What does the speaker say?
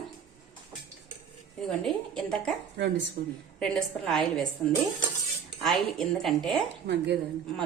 ఇదిగోండి, ఎంతక? 2 స్పూన్లు. 2 స్పూన్ల ఆయిల్ వేస్తుంది. ఆయిల్ ఎందుకంటే మగ్గేదాన్ని.